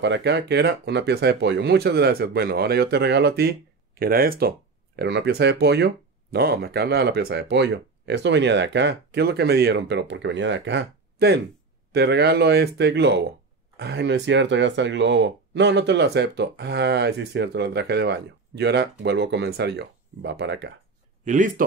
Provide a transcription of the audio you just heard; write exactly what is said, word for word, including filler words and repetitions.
Para acá, que era una pieza de pollo. Muchas gracias. Bueno, ahora yo te regalo a ti, ¿qué era esto? ¿Era una pieza de pollo? No, me acaban de dar la pieza de pollo. Esto venía de acá. ¿Qué es lo que me dieron? Pero porque venía de acá. Ten, te regalo este globo. Ay, no es cierto, ya está el globo. No, no te lo acepto. Ay, sí es cierto, lo traje de baño. Y ahora vuelvo a comenzar yo. Va para acá. Y listo.